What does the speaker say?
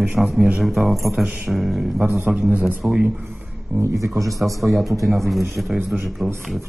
Śląsk mierzył, to też bardzo solidny zespół i wykorzystał swoje atuty na wyjeździe. To jest duży plus.